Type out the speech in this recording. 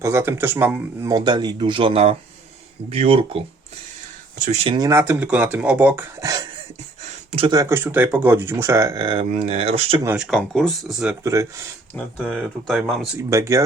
Poza tym też mam modeli dużo na biurku. Oczywiście nie na tym, tylko na tym obok. Muszę to jakoś tutaj pogodzić. Muszę rozstrzygnąć konkurs, który tutaj mam z IBG.